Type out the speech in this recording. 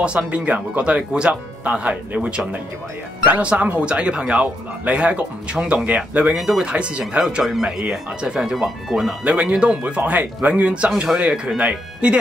身邊嘅人會覺得你固執，但係你會盡力而為嘅。揀咗3號仔嘅朋友，嗱，你係一個唔衝動嘅人，你永遠都會睇事情睇到最尾嘅，啊，真係非常之宏觀啊！你永遠都唔會放棄，永遠爭取你嘅權利。呢啲。